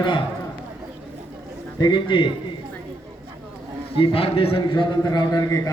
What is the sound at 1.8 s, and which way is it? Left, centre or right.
Speech, left.